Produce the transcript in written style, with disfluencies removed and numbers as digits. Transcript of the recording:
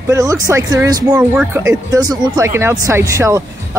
But it looks like there is more work. It doesn't look like an outside shell.